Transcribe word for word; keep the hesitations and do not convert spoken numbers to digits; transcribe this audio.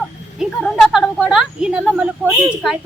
ఇంకా రెండో తడవ కూడా ఈ నెలలో మళ్ళీ కోర్టు నుంచి కాగితం.